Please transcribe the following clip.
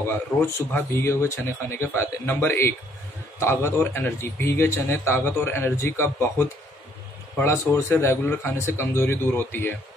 होगा। रोज सुबह भीगे हुए चने खाने के फायदे। नंबर 1, ताकत और एनर्जी। भीगे चने ताकत और एनर्जी का बहुत बड़ा सोर्स है। रेगुलर खाने से कमजोरी दूर होती है।